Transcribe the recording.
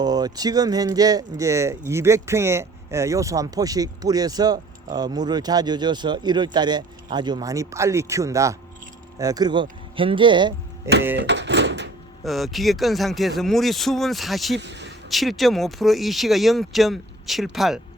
지금 현재 이제 200평에 요소 한 포씩 뿌려서 물을 자주 줘서 1월 달에 아주 많이 빨리 키운다. 그리고 현재 기계 끈 상태에서 물이 수분 47.5%, EC가 0.78.